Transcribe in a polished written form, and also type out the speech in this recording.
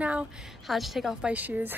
Now, had to take off my shoes.